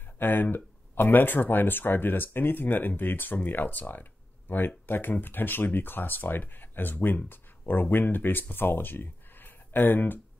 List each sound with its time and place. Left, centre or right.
0.2 s speech: left
7.2 s a sound: left
7.9 s speech: left